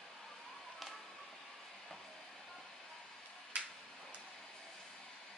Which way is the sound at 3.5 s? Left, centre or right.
Right.